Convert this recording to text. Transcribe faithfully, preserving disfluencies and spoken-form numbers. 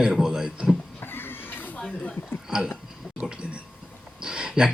ಇರ್ಬೋದಾಯಿತು. ಅಲ್ಲ, ಕೊಡ್ತೀನಿ. ಯಾಕೆ?